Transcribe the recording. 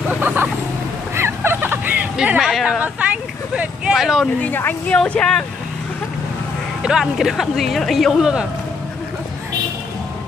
Đi mẹ áo xanh mệt ghê. Vãi lồn. Gì nhỉ, anh yêu Trang. Cái đoạn gì nhá, anh yêu Hương à?